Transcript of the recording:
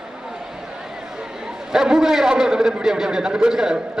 ஏ மூக்கநாயகர் தம்பி தம்பி, அப்படியே அப்படியே தம்பி கோச்சுக்காத.